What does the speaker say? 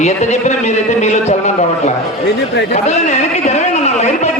ఎంత చెప్పినా మీరైతే మీలో చలనం రావట్లా. కదలండి, వెనక్కి జరగండి అన్న, లైన్ బయట.